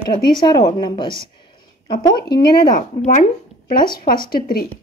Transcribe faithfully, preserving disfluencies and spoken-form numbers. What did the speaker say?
These are odd numbers. അപ്പോൾ ഇങ്ങനെ ദാ one plus first three.